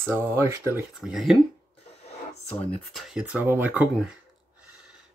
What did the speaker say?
So, ich stelle euch jetzt mal hier hin. So, und jetzt werden wir mal gucken.